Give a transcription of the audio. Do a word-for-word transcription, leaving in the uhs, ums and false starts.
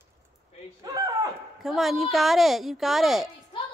Come on, you got it. You got it.